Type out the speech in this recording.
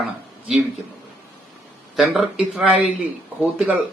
ജീവിക്കുന്നത്. സെൻട്രൽ ഇസ്രായേലിൽ ഹൂത്തികൾ